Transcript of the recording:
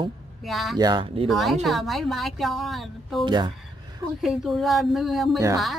Dạ. Dạ, đi đường ống xuống. Là mấy bà cho tôi. Dạ. Có khi tôi lên mấy bà.